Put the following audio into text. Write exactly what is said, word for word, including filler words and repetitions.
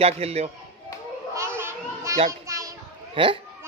क्या खेल रहे हो? क्या है?